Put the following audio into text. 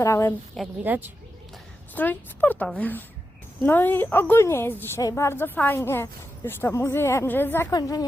Brałem, jak widać, strój sportowy. No i ogólnie jest dzisiaj bardzo fajnie. Już to mówiłem, że jest zakończenie.